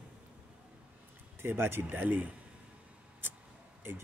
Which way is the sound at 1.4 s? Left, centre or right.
Right.